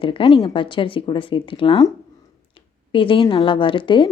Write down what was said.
நீங்கள் பச்சரிசி கூட சேர்த்துக்கலாம். இப்போ இதையும் நல்லா வறுத்து